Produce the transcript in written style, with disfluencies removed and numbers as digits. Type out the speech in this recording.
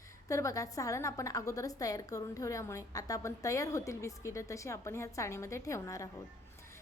तर बघा, चाळण आपण अगोदरच तयार करून ठेवल्यामुळे आता आपण तयार होतील बिस्किटं तशी आपण ह्या चाळणीमध्ये ठेवणार आहोत.